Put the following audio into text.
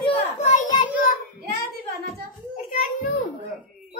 ए दिवा नाच।